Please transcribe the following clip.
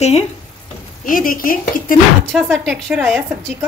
हैं। ये देखिए कितना अच्छा सा टेक्सचर आया सब्जी का।